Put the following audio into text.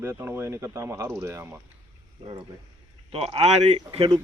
બે ત્રણ હોય એની કરતાં આમાં સારું રહે આમાં. બરોબર. તો આ ખેડૂત.